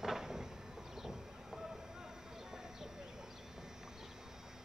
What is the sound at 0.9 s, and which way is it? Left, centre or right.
Train, centre.